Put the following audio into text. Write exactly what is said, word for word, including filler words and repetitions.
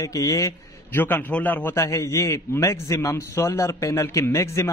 कि ये जो कंट्रोलर होता है ये maximum solar panel की मैक्सिमम।